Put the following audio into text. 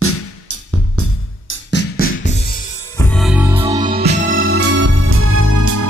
(no speech)